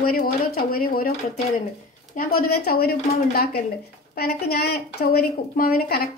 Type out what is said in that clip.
ഓരോ ചവ്വരി ഓരോ പ്രത്യേകതയുണ്ട്. ഞാൻ പൊതുവെ ചവ്വരി ഉപ്മാവ് ഉണ്ടാക്കലുണ്ട്. അപ്പം എനിക്ക് ഞാൻ ചവ്വരി ഉപ്മാവിന് കറക്റ്റ്.